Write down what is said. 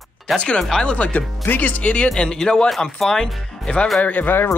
I look like the biggest idiot, and you know what? I'm fine. If I ever